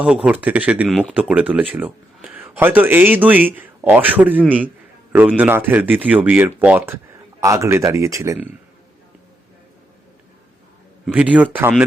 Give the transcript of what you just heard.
ঘোর থেকে সেদিন মুক্ত করে তুলেছিল। হয়তো এই দুই অশরীরিণী রবীন্দ্রনাথের দ্বিতীয় বিয়ের পথ আগলে দাঁড়িয়েছিলেন। ভিডিওর থাম্বনেল।